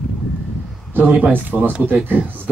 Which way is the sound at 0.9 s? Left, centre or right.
Right.